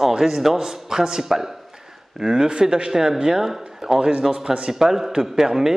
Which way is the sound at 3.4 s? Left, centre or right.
Centre.